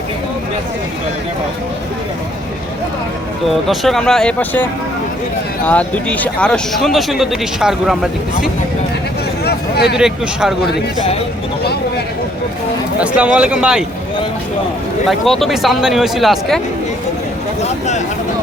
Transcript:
তো দর্শক, আমরা এ পাশে দুটি আরো সুন্দর সুন্দর দুটি ষাঁড় গরু আমরা দেখতেছি। এই দুটো একটু ষাঁড় গরু দেখতেছি। আসসালামু আলাইকুম ভাই। ভাই, কত পিস আমদানি হয়েছিল আজকে?